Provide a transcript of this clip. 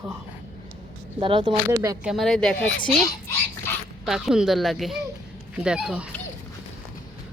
দাঁড়াও, তোমাদের ব্যাক ক্যামেরায় দেখাচ্ছি, পাখি সুন্দর লাগে দেখো।